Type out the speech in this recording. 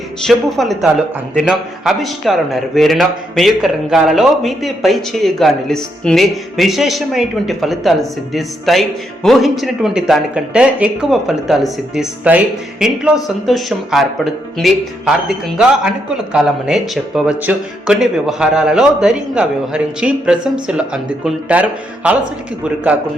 శుభ ఫలితాలు అందిన, అభిష్టాలు నెరవేరున. మీ యొక్క రంగాలలో మీదే పై చేయిగా నిలుస్తుంది. విశేషమైనటువంటి ఫలితాలు సిద్ధిస్తాయి. ఊహించినటువంటి దానికంటే ఎక్కువ ఫలితాలు సిద్ధిస్తాయి. ఇంట్లో సంతోషం ఏర్పడుతుంది. ఆర్థికంగా అనుకూల కాలమనే చెప్పవచ్చు. కొన్ని వ్యవహారాలలో ధైర్యంగా వ్యవహరించి ప్రశంసలు అందుకుంటారు. అలసటికి గురి కాకుండా.